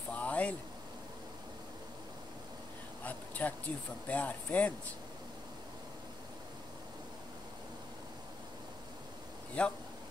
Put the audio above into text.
Fine. I protect you from bad fins. Yep.